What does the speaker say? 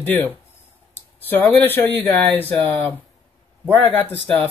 Do. So I'm going to show you guys where I got the stuff.